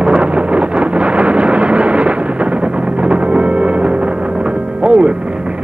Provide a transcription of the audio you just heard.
Hold it.